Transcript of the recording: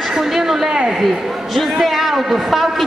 Masculino leve, José Aldo, Falque.